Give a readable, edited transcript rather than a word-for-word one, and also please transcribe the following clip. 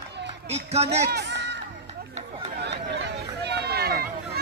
It connects.